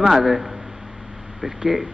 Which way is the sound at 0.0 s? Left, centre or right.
Centre.